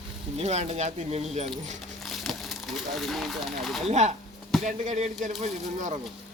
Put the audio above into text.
ഇനി വേണ്ട, ഞാൻ തിന്നണില്ല. അല്ല, ഈ രണ്ട് കടി കടി ചിലപ്പോ ഇതൊന്നും ഉറങ്ങും.